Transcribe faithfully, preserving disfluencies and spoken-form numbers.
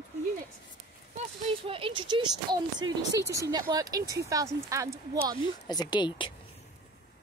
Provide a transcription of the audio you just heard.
Units. First of these were introduced onto the C two C network in two thousand and one. As a geek.